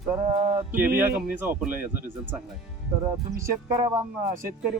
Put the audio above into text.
तर केबी या कंपनीचा वापरला, याचा रिझल्ट चांगला आहे. तर तुम्ही शेतकरी.